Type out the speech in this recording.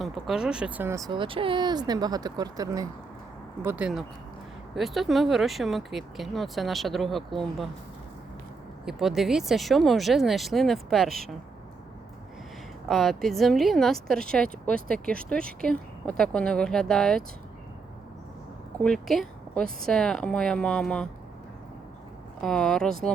Вам покажу, що це у нас величезний багатоквартирний будинок. І ось тут ми вирощуємо квітки. Ну, це наша друга клумба. І подивіться, що ми вже знайшли не вперше. А під землі в нас торчать ось такі штучки. Отак вони виглядають. Кульки. Ось це моя мама розломила.